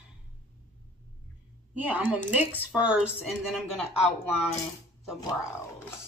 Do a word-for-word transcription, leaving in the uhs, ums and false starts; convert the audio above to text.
Yeah, I'm gonna mix first and then I'm gonna outline the brows.